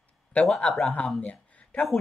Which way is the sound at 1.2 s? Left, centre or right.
Left.